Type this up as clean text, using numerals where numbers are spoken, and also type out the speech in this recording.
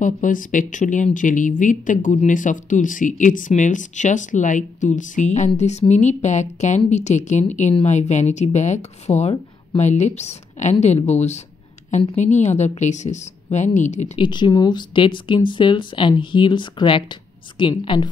Purpose petroleum jelly with the goodness of Tulsi. It smells just like Tulsi, and this mini pack can be taken in my vanity bag for my lips and elbows and many other places where needed. It removes dead skin cells and heals cracked skin. And